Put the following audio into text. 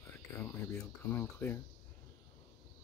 Back out, maybe it'll come in clear.